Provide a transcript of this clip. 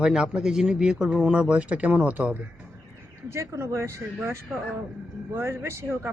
হয়নি। আপনাকে যিনি বিয়ে করবে ওনার বয়সটা কেমন হতে হবে? যে কোনো বয়সে, বয়স্ক বয়স বেশি হোক।